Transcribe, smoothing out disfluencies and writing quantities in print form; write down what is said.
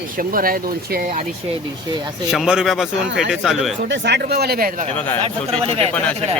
100 आहे, 200 आहे, 250 आहे, 150 असे. 100 रुपयापासून फेटे चालू आहे. छोटे 60 रुपये वाले बी आहेत बघा. हे बघा, छोटे 60-70 वाले बी आहेत छोटे पण असे. तिकडे.